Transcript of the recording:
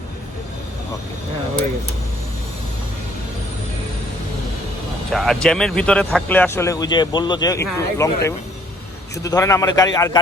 ওকে। হ্যাঁ, হয়ে গেছে। আচ্ছা, আর জ্যামের ভিতরে থাকলে আসলে ওই যে বললো যে একটু লং টাইম, শুধু ধরেন আমার গাড়ি আর।